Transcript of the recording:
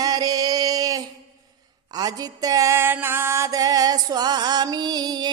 அஜித்தநாத சுவாமியே.